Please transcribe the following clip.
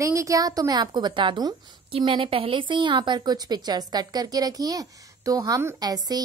करेंगे क्या, तो मैं आपको बता दूं कि मैंने पहले से ही यहाँ पर कुछ पिक्चर्स कट करके रखी हैं, तो हम ऐसे।